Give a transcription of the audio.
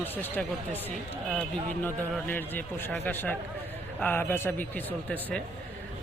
চেষ্টা করতেছি। বিভিন্ন ধরনের যে পোশাক আশাক বেচা বিক্রি চলতেছে।